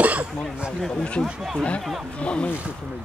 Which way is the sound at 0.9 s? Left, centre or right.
Centre.